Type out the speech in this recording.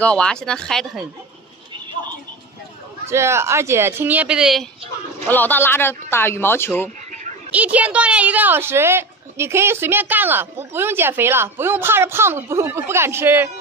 个娃现在嗨得很。这二姐天天被我老大拉着打羽毛球，一天锻炼1个小时，你可以随便干了，不用减肥了，不用怕着胖，不敢吃。